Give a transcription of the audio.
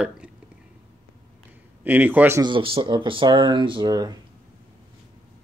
Any questions or concerns or?